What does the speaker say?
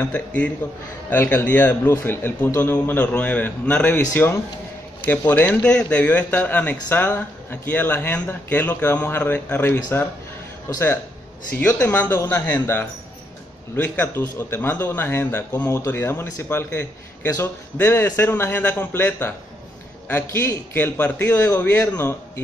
Hídrico a la alcaldía de Bluefield, el punto número 9, una revisión que por ende debió estar anexada aquí a la agenda, que es lo que vamos a revisar. O sea, si yo te mando una agenda, Luis Catús, o te mando una agenda como autoridad municipal, que eso debe de ser una agenda completa. Aquí, que el partido de gobierno